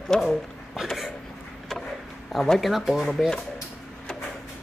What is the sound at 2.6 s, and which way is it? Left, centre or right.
Speech, centre.